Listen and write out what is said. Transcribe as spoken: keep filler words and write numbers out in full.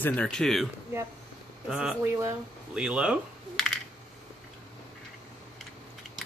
In there too. Yep. This uh, is Lilo. Lilo.